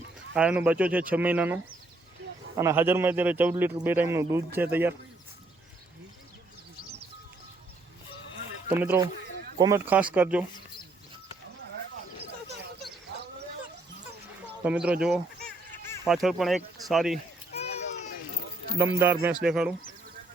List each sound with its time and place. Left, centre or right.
0.3 s a man's voice: centre
8.7 s a man's voice: centre
14.6 s speech: centre
17.5 s children playing: left
18.9 s speech: centre